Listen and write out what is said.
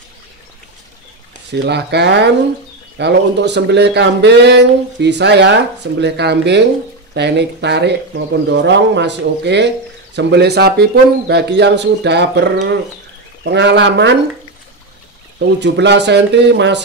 Silahkan. Kalau untuk sembelih kambing bisa ya, sembelih kambing teknik tarik maupun dorong masih oke. Sembelih sapi pun bagi yang sudah berpengalaman 17 cm masih.